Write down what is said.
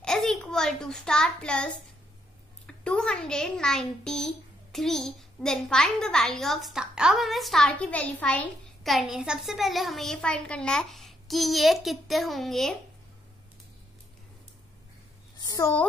Is equal to star plus 293, then find the value of star. अब हमें star की value find करनी है। सबसे पहले हमें ये फाइंड करना है कि ये कितने होंगे। सो